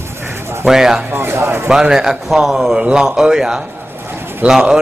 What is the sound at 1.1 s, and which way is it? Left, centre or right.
Speech, right.